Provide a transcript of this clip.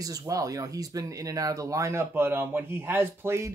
As well. You know, he's been in and out of the lineup, but when he has played,